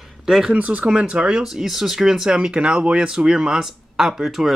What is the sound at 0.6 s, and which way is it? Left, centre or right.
Speech, right.